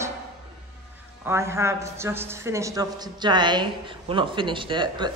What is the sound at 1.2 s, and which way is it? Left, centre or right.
Speech, centre.